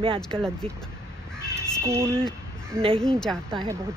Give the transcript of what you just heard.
में आजकल अद्विक स्कूल नहीं जाता है बहुत।